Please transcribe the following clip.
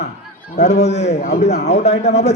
தற்போது அப்படிதான் அவுட் ஆயிட்டா மாப்பிள்ள.